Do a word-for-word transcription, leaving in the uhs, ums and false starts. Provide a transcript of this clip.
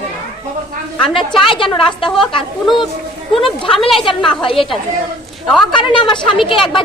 আমরা চাই যেন রাস্তা হোক আর কোনো কোনো ঝামেলাই যেন না হয়। এটা জন্য অকারণে আমার স্বামীকে একবার।